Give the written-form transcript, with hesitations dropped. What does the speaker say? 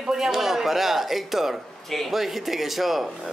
No, pará, Héctor. Sí. Vos dijiste que yo.